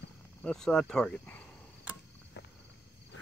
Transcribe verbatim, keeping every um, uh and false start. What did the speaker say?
Left side target.